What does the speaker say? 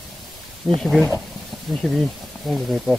21, 22 정도 될 것.